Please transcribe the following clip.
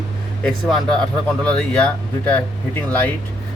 XM 18 কন্ট্রোলারের দুইটা heating light.